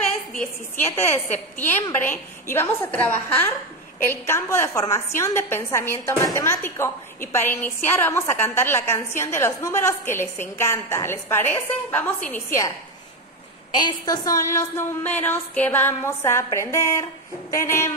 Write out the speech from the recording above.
17 de septiembre y vamos a trabajar el campo de formación de pensamiento matemático. Y para iniciar vamos a cantar la canción de los números que les encanta. ¿Les parece? Vamos a iniciar. Estos son los números que vamos a aprender. Tenemos